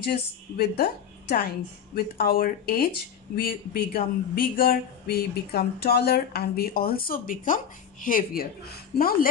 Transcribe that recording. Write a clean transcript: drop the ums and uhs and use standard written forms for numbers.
With the time. With our age, we become bigger, we become taller, and we also become heavier. Now